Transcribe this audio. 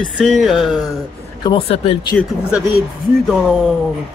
C'est comment ça s'appelle, que vous avez vu dans